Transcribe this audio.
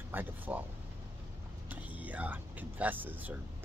By default. He confesses or